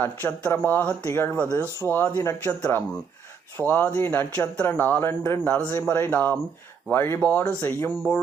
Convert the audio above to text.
நட்சத்திரமாக திகழ்வது சுவாதி நட்சத்திரம். சுவாதி நட்சத்திர நாளன்று நரசிம்மரை நாம் வழிபாடு செய்யும்.